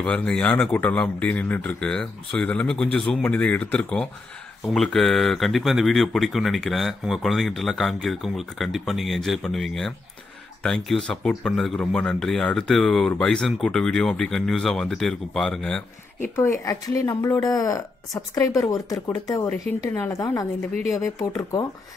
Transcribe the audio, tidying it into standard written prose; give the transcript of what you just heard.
பாருங்க, யானை கூட்டம்லாம் அப்படியே நின்றுட்டு இருக்கு. ஸோ இதெல்லாமே கொஞ்சம் ஜூம் பண்ணி தான் எடுத்திருக்கோம். உங்களுக்கு கண்டிப்பாக இந்த வீடியோ பிடிக்கும்னு நினைக்கிறேன். உங்கள் குழந்தைங்கிட்ட எல்லாம் காமிக்கிறதுக்கு உங்களுக்கு கண்டிப்பாக நீங்கள் என்ஜாய் பண்ணுவீங்க. Thank you, support பண்ணதுக்கு ரொம்ப நன்றி. அடுத்து ஒரு பைசன் கூட்ட வீடியோ அப்படி கன்டினியூஸாக வந்துட்டே இருக்கும், பாருங்க. இப்போ ஆக்சுவலி நம்மளோட சப்ஸ்கிரைபர் ஒருத்தர் கொடுத்த ஒரு ஹிண்ட்டுனால தான் நாங்கள் இந்த வீடியோவே போட்டிருக்கோம்.